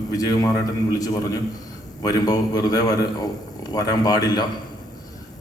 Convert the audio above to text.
വിജയകുമാരേട്ടൻ വിളിച്ചു പറഞ്ഞു, വരുമ്പോൾ വെറുതെ വരാൻ പാടില്ല.